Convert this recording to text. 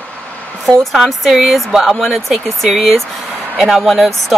full-time serious, but I want to take it serious, and I want to start.